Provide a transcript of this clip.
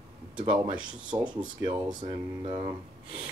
Develop my social skills and.